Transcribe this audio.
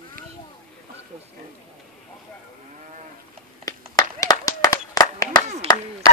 I'm just curious.